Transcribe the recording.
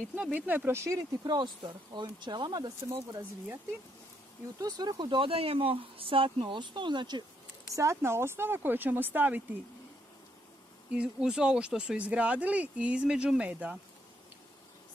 Bitno je proširiti prostor ovim pčelama da se mogu razvijati i u tu svrhu dodajemo satnu osnovu, znači satna osnova koju ćemo staviti uz ovo što su izgradili i između meda.